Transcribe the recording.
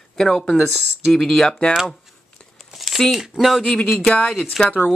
Gonna open this DVD up now. See, no DVD guide. It's got the